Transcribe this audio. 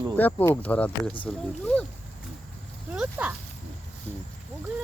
ব্যাপক ধরা ধরেছে। হলুদ হলুদটা।